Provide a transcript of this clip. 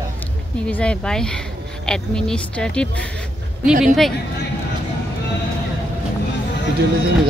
नैबे जाहैबाय एडमिनिस्ट्रेटिभ। नैबेनिफ्राय।